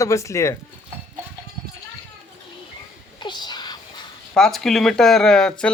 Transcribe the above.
बसली आहे. 5 किलोमीटर चल.